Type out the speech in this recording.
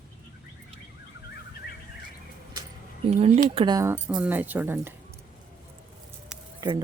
ఇవ్వండి ఇక్కడ ఉన్నాయి చూడండి. రెండు.